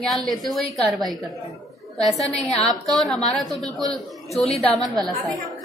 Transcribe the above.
संज्ञान लेते हुए ही कार्रवाई करते हैं। तो ऐसा नहीं है, आपका और हमारा तो बिल्कुल चोली दामन वाला साथ।